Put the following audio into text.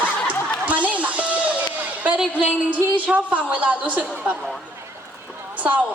มานี่มา เป็นอีกเพลงหนึ่งที่ชอบฟังเวลารู้สึกแบบ เศร้า